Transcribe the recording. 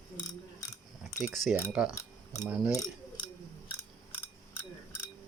คลิกเสียงก็ประมาณนี้